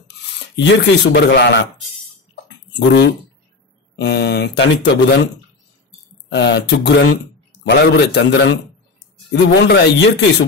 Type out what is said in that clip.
இயற்கை சுபர்களான குரு, தனித்த புதன், சுக்கிரன், வளர்பிறை சந்திரன், இது போன்ற இயற்கை.